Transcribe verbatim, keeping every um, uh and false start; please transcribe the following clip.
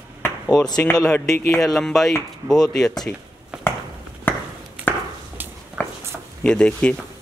और सिंगल हड्डी की है, लंबाई बहुत ही अच्छी। ये देखिए।